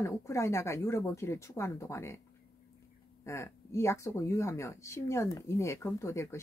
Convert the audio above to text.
우크라이나가 유럽의 길을 추구하는 동안에 이 약속은 유효하며 10년 이내에 검토될 것이다.